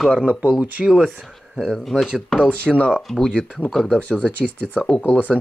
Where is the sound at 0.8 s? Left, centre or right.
Centre.